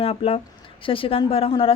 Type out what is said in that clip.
आपला शशिकांत बरा होणार.